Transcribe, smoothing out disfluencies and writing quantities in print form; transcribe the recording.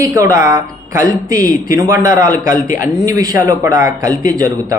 కూడా కల్తీ, తినుబండారాలు కల్తీ, అన్ని విషయాల్లో కూడా కల్తీ జరుగుతూ.